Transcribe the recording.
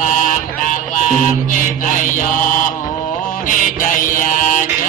ง ตวัง วิชโย โหหิ ชยาส